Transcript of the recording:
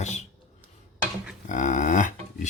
Ah.